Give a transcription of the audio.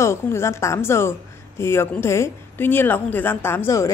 Khung thời gian 8 giờ thì cũng thế. Tuy nhiên là khung thời gian 8 giờ ở đây.